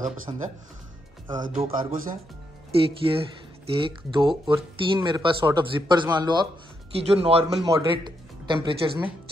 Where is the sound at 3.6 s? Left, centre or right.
Centre.